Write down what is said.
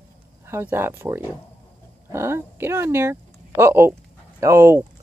How's that for you? Huh? Get on there. Uh-oh. Oh.